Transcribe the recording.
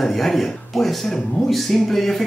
Diaria puede ser muy simple y efectiva.